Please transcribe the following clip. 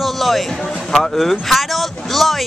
Lloyd. Who? Harold Lloyd.